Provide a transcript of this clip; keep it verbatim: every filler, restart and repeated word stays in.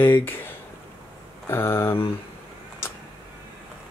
Um,